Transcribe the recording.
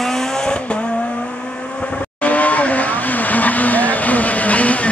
(no speech)